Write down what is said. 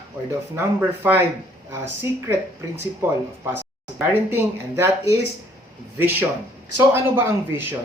Or the number 5 secret principle of positive parenting, and that is vision. So ano ba ang vision?